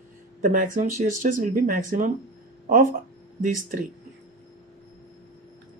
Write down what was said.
The maximum shear stress will be maximum of these three.